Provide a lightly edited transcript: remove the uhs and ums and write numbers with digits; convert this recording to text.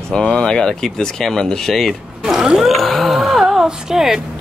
Hold on, I got to keep this camera in the shade. Oh, I'm scared.